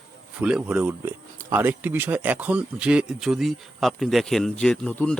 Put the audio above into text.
ফুলে ভরে উঠবে। আর একটি বিষয়, এখন যে যদি আপনি দেখেন যে নতুন।